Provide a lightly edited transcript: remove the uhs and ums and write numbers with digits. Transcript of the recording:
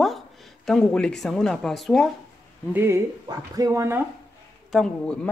Ntango okolekisa yango na passoire, nde après wana ntango.